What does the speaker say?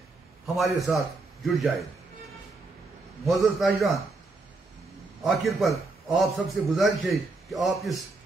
हमारे साथ जुड़ जाए। मुअज़्ज़ज़ ताजरान, आखिर पर आप सबसे गुजारिश है कि आप इस।